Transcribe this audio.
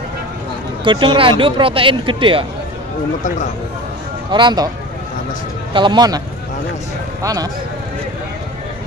Godhong randu protein gede ya. Meteng ra. Ora entuk. Panas. Kelemon ah. Panas. Panas.